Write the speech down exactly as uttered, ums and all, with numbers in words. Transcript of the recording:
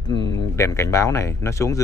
Đèn cảnh báo này nó xuống.